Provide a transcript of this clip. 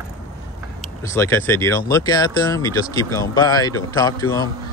Just like I said, you don't look at them, you just keep going by, don't talk to them.